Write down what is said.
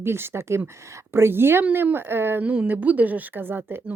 Більш таким приємним. Ну, не буде же ж казати, ну,